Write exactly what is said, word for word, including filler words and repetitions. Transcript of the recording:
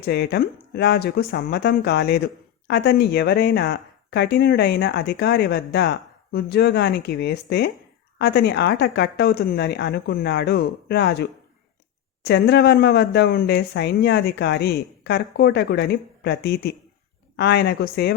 చేయటం రాజుకు సమ్మతం కాలేదు. అతన్ని ఎవరైనా కఠినుడైన అధికారి వద్ద ఉద్యోగానికి వేస్తే అతని ఆట కట్టవుతుందని అనుకున్నాడు రాజు. చంద్రవర్మ వద్ద ఉండే సైన్యాధికారి కర్కోటకుడని ప్రతీతి. ఆయనకు సేవ.